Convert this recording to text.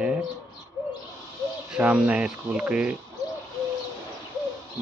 सामने स्कूल के।